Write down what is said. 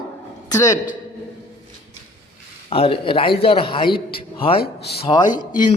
Thread. আর raiser height হয় 6 ইঞ্চি।